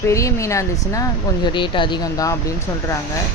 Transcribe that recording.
பெரிய மீனாக இருந்துச்சுன்னா கொஞ்சம் ரேட் அதிகம் தான் அப்படின்னு சொல்கிறாங்க.